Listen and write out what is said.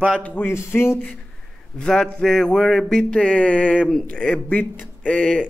But we think that they were a bit.